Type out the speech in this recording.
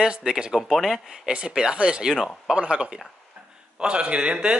De qué se compone ese pedazo de desayuno. Vámonos a la cocina. Vamos a los ingredientes.